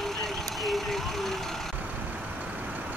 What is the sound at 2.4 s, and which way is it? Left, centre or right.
Vehicle, right.